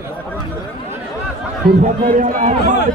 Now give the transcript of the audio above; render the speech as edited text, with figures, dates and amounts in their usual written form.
Surxondaryo.